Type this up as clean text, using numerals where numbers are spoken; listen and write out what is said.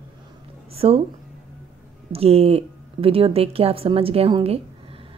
सो ये वीडियो देख के आप समझ गए होंगे।